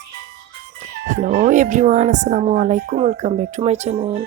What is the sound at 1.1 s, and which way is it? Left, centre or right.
Speech, right.